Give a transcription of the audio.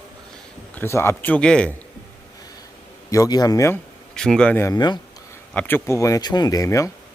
그래서 앞쪽에 여기 한 명, 중간에 한 명, 앞쪽 부분에 총 4명.